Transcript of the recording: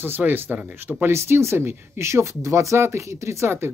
Со своей стороны, что палестинцами еще в 20-х и 30-х.